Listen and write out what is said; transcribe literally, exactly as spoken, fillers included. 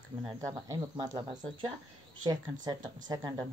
Minute. दपान Amik मतलब हसा शेखन सेकंडन।